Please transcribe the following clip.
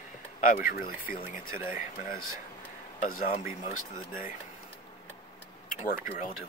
I was really feeling it today. I was a zombie most of the day. Worked relatively.